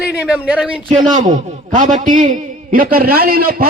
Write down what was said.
మేము నిర్వహించున్నాము. కాబట్టి ఈ యొక్క ర్యాలీలో.